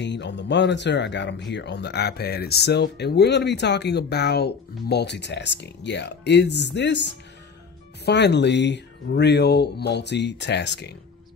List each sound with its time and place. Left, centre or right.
0.0 s speech: left